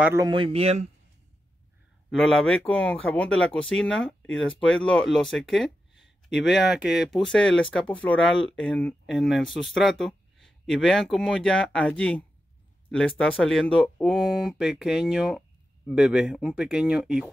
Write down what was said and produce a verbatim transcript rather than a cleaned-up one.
Lavarlo muy bien. Lo lavé con jabón de la cocina y después lo, lo sequé. Y vea que puse el escapo floral en, en el sustrato. Y vean cómo ya allí le está saliendo un pequeño bebé, un pequeño hijo.